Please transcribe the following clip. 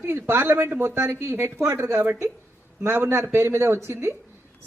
ఇది పార్లమెంట్ మొత్తానికి head quarter కాబట్టి మహబూబ్నగర్ పేరు మీద వచ్చింది.